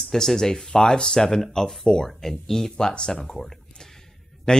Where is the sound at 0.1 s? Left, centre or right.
Centre.